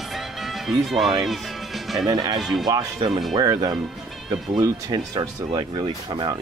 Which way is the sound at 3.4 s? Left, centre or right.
Right.